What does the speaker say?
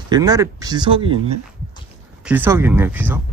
옛날에 비석이 있네? 비석이 있네요, 비석.